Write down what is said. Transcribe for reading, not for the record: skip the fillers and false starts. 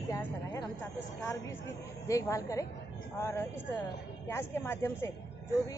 प्याज लगाए। हम चाहते हैं सरकार भी इसकी देखभाल करे और इस प्याज के माध्यम से जो भी।